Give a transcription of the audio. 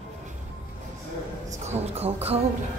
It's cold, cold, cold.